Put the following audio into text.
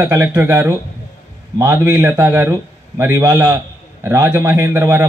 Collector గారు మాధవి లతా గారు మరి ఇవాళ రాజమహేంద్రవరం.